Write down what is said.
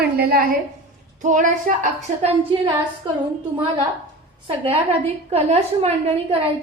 मांडलेला आहे. थोड्याशा अक्षतांची रास करून तुम्हाला सगळ्यात आधी कलश मांडणी करायची.